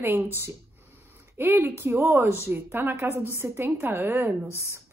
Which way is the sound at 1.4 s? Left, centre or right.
Right.